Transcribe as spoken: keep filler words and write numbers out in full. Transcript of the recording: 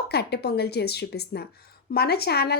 కట్టె పొంగల్ చేసి చూపిస్తున్నా. మన ఛానల్.